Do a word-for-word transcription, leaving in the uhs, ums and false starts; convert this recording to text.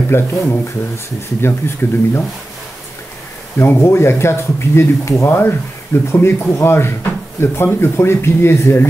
Platon, donc c'est bien plus que deux mille ans. Mais en gros, il y a quatre piliers du courage. Le premier courage, le premier, le premier pilier, c'est la